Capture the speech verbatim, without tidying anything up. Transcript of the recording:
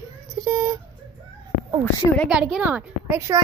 Today. Oh shoot, I gotta get on. Make sure I